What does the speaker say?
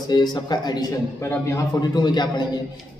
से सबका एडिशन। पर अब यहाँ 42 में क्या पढ़ेंगे?